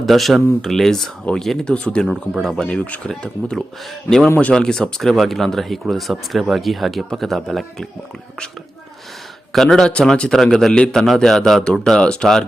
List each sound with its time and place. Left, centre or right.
0.0 s speech: centre
1.6 s a man's voice: centre
2.6 s speech: left
4.4 s speech: left
4.6 s speech: centre
9.5 s a man's voice: centre